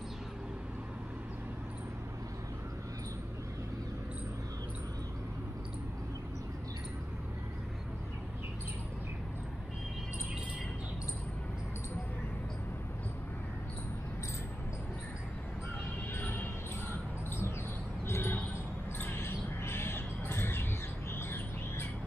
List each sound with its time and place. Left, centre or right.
16.2 s music: left
18.0 s basketball bounce: left
18.9 s a sound: left